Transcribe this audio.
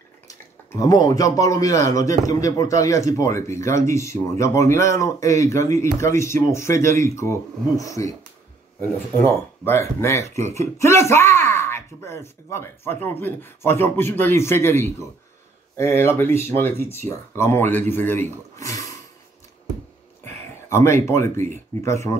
Ma mo Giampaolo Milano ha detto che mi deve portare gli altri polipi, grandissimo Giampaolo Milano e il carissimo Federico Buffi. No, beh, next, ce la fa! Vabbè, facciamo finta di Federico e la bellissima Letizia, la moglie di Federico. A me i polipi mi piacciono.